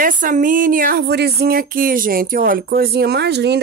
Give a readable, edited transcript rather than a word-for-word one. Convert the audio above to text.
Essa mini arvorezinha aqui, gente, olha, coisinha mais linda.